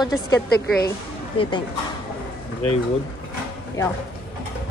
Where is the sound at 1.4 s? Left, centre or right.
Centre.